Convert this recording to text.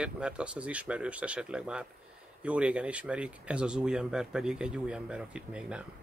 Mert azt az ismerőst esetleg már jó régen ismerik, ez az új ember pedig egy új ember, akit még nem.